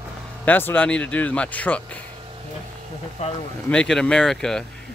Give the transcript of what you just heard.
That's what I need to do to my truck. Fireworks. Make it America.